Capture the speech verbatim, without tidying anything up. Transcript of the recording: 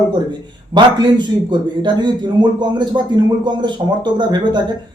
করবে বা clean sweep করবে, এটা যদি তৃণমূল কংগ্রেস বা তৃণমূল কংগ্রেস সমর্থকরা ভেবে থাকে।